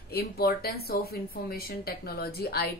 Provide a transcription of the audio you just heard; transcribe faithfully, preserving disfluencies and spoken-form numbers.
Importance of information technology, I.